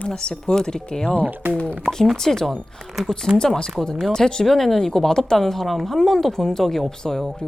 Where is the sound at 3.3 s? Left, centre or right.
Centre.